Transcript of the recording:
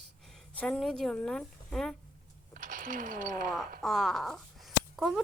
Sen ne diyorsun lan? He? Aa. Komut.